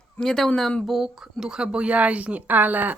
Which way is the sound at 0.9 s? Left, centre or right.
Centre.